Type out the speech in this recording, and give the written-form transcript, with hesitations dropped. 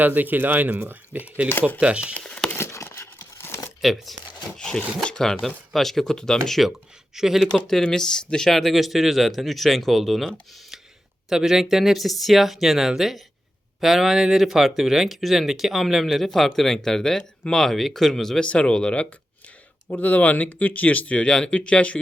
Modeldekiyle aynı mı? Bir helikopter. Evet. Şu şekilde çıkardım. Başka kutudan bir şey yok. Şu helikopterimiz dışarıda gösteriyor zaten 3 renk olduğunu. Tabi renklerin hepsi siyah genelde. Pervaneleri farklı bir renk. Üzerindeki amblemleri farklı renklerde. Mavi, kırmızı ve sarı olarak. Burada da warning 3 years diyor. Yani 3 yaş.